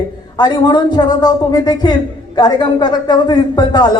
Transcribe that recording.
आणि म्हणून शरदराव, तुम्ही देखील कार्यक्रम करत करत इथपर्यंत आला.